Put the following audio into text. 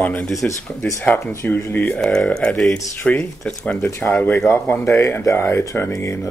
And this happens usually at age 3. That's when the child wakes up one day and the eye turning in.